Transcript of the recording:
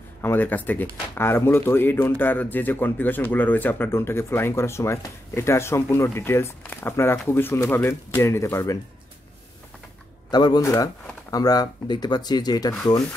আমাদের কাছ থেকে। আর মূলত এই ড্রোনটার যে যে কনফিগারেশনগুলো রয়েছে আপনার ড্রোনটাকে ফ্লাইং করার সময়, এটার সম্পূর্ণ ডিটেলস আপনারা খুবই সুন্দরভাবে জেনে নিতে পারবেন। তারপর বন্ধুরা, আমরা দেখতে পাচ্ছি যে এটা ড্রোন।